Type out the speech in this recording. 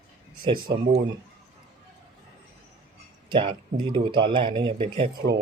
เสร็จสมบูรณ์ จากที่ดูตอนแรกนี่ยังเป็นแค่โคร